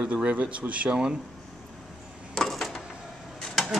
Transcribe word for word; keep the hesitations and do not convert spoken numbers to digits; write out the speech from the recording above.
The rivets was showing.